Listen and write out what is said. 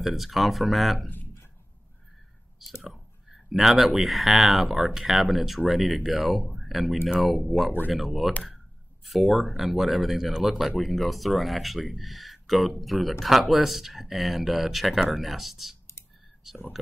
Method is Confirmat. So now that we have our cabinets ready to go and we know what we're going to look for and what everything's going to look like, we can go through and actually go through the cut list and check out our nests. So we'll go